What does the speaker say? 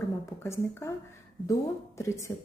Норма показника до 30.